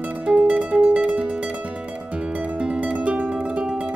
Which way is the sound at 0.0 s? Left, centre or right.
Right.